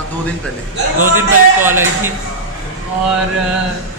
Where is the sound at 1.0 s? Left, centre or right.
Centre.